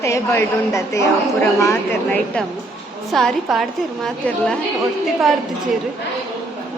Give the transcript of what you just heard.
Table ಉಂಡತೆ ಅವು ಪೂರ ಮಾತೆರ್ನ item. ಸಾರಿ ಪಾಡ್ತೇರು ಮಾತೆರ್ಲ, ಒರ್ತಿ ಪಾಡ್ದಿಜೆರ್.